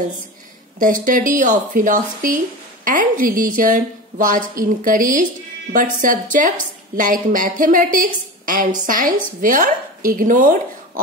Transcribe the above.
The study of philosophy and religion was encouraged, but subjects like mathematics and science were ignored.